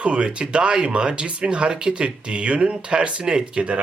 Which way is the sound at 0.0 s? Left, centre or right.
Right.